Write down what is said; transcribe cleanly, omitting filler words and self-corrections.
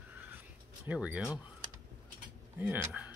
Here we go. Yeah.